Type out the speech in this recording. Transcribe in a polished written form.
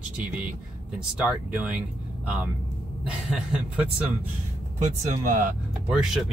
TV, then start doing, put some worship.